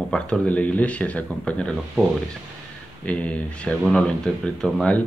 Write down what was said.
Pastor de la iglesia es acompañar a los pobres. Si alguno lo interpretó mal,